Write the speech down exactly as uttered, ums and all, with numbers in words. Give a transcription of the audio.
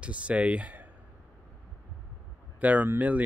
To say there are millions.